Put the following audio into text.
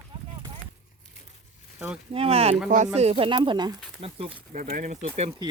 แม่ว่าอั่นขอซื้อเพิ่นน้ำเพิ่นนะ มันสุกแบบไหนนี่มันสุกเต็มที่